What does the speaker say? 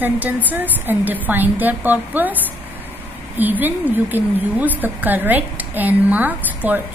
Sentences and define their purpose. Even you can use the correct end marks for